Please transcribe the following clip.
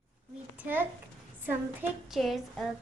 We took some pictures of.